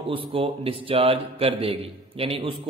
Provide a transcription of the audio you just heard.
उसको डिस्चार्ज कर देगी, यानी उसको।